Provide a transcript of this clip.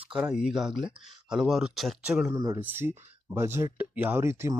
ಈಗಾಗಲೇ ಹಲವಾರು ಚರ್ಚೆಗಳನ್ನು ನಡೆಸಿ ಬಜೆಟ್ ಯಾವ ರೀತಿ.